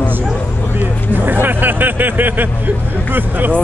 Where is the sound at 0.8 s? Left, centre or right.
Right.